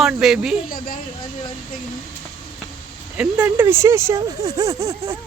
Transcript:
Baby, എന്തുണ്ട് വിശേഷം?